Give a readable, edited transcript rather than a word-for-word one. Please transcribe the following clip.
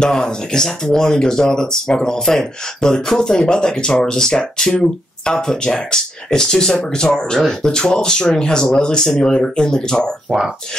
Don. I was like, is that the one? He goes, no, that's Rock and Roll Hall of Fame. But the cool thing about that guitar is it's got two output jacks. It's two separate guitars. Really? The 12-string has a Leslie simulator in the guitar. Wow.